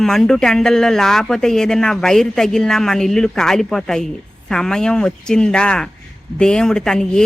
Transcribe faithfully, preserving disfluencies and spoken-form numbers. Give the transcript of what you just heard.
మండు టెండల్లో లేకపోతే ఏదైనా వైరు తగిలినా మన ఇల్లులు కాలిపోతాయి. సమయం వచ్చిందా దేవుడు తను ఏ.